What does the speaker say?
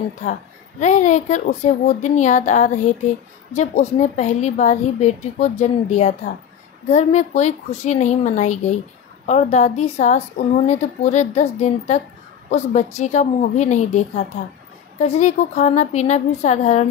था। रह रहकर उसे वो दिन याद आ रहे थे जब उसने पहली बार ही बेटी को जन्म दिया था। घर में कोई खुशी नहीं मनाई गई और दादी सास, उन्होंने तो पूरे 10 दिन तक उस बच्ची का मुंह भी नहीं देखा था। कजरी को खाना पीना भी साधारण।